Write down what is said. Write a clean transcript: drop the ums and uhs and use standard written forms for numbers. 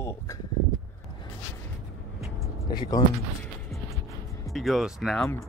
Walk. There she comes. She goes. Now I'm